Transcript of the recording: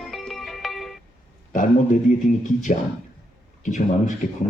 তার মধ্যে দিয়ে তিনি কি চান? কিছু মানুষকে খুন।